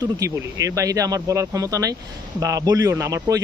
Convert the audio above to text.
এতটুকুই বলি, এর বাইরে আমার বলার ক্ষমতা নাই বা বলিও না, আমার প্রয়োজন।